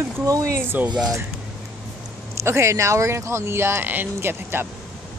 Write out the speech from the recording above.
Glowing. So bad. Okay, now we're gonna call Nita and get picked up.